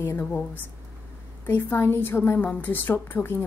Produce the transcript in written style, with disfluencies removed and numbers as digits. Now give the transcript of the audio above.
In the walls. They finally told my mom to stop talking.